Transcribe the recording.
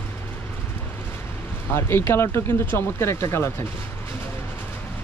আর এই কালারটাও কিন্তু চমৎকার একটা কালার থাকবে।